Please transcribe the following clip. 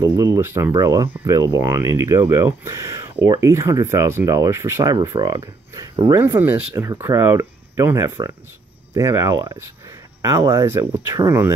The Littlest Umbrella, available on Indiegogo, or $800,000 for Cyberfrog. Renfamus and her crowd don't have friends. They have allies. Allies that will turn on them.